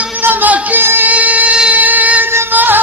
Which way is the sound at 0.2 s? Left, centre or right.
Right.